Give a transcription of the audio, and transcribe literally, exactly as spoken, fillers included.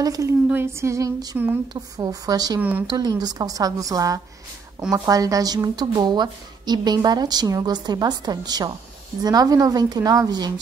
Olha que lindo esse, gente, muito fofo. Eu achei muito lindo os calçados lá. Uma qualidade muito boa e bem baratinho. Eu gostei bastante, ó. dezenove reais e noventa e nove centavos, gente.